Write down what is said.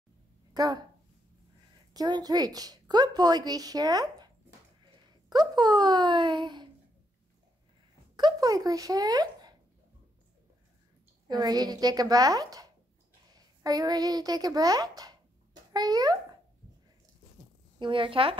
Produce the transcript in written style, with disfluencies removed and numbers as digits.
Go. Give him a treat. Good boy, Grecian. Good boy. Good boy, Grecian. You ready to take a bath? Are you ready to take a bath? Are you? Give me your cat.